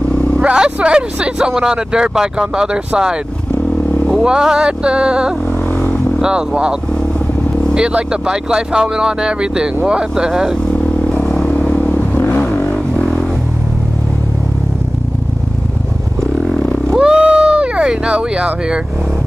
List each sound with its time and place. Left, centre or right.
0.4 s speech: centre
4.2 s speech: centre
7.7 s speech: centre
11.1 s vehicle: centre
12.2 s vehicle: left
17.0 s a sound: centre